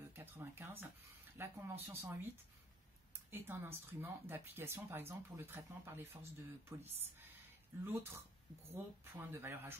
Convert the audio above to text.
95. La Convention 108 est un instrument d'application, par exemple, pour le traitement par les forces de police. L'autre gros point de valeur ajoutée,